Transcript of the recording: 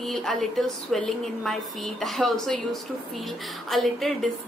A little swelling in my feet. I also used to feel a little